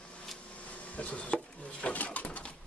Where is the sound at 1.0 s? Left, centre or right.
Left.